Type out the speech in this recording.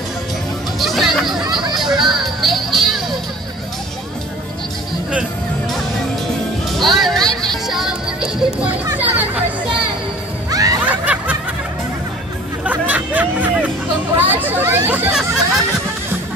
Thank you. All right, 80.7%. Congratulations, sir.